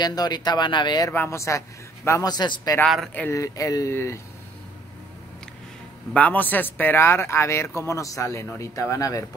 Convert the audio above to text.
Ahorita van a ver, vamos a esperar vamos a esperar a ver cómo nos salen. Ahorita van a ver.